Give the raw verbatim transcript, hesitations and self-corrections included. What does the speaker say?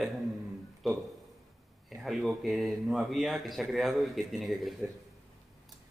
Es un todo. Es algo que no había, que se ha creado y que tiene que crecer.